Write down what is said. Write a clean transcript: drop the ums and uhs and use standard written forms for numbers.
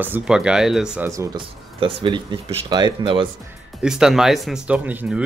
Was super geil ist, also das will ich nicht bestreiten, aber es ist dann meistens doch nicht nötig.